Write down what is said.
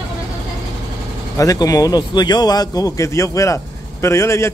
Hace como unos... Yo va, como que si yo fuera. Pero yo le vi.